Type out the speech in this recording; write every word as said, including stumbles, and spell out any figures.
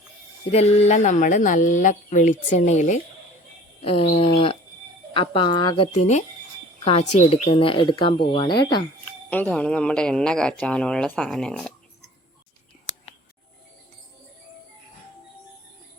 ഇതെല്ലാം നമ്മൾ നല്ല വെളിച്ചെണ്ണയിൽ ആ പാകത്തിന് കാച്ചി എടുക്കുന്ന എടുക്കാൻ പോവാണ് കേട്ടോ. ഇതാണ് നമ്മുടെ എണ്ണ കാച്ചാനുള്ള സാധനങ്ങൾ.